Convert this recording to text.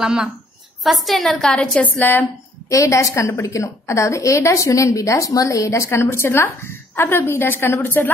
ஆமா, ஃபர்ஸ்ட் என்ன இருக்கு ஆர்ஹெச்எஸ்ல? ஏ டேஷ் கண்டுபிடிக்கணும். அதாவது A dash union B dash. முதல்ல ஏ டேஷ் கண்டுபிடிச்சிடலாம், அப்புறம் பி டேஷ் கண்டுபிடிச்சிடலாம்.